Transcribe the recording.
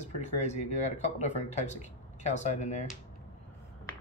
It's pretty crazy. You got a couple different types of calcite in there.